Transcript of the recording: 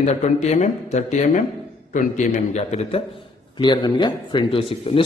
20 mm, 30 mm, 20 mm gap ಇರುತ್ತೆ. Clear ನಮಗೆ front view ಸಿಕ್ತು.